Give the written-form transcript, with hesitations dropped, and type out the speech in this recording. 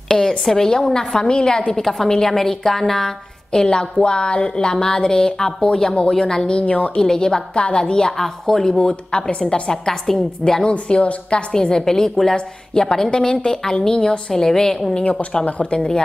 Se veía una familia, la típica familia americana, en la cual la madre apoya mogollón al niño y le lleva cada día a Hollywood a presentarse a castings de anuncios, castings de películas, y aparentemente al niño se le ve, un niño pues que a lo mejor tendría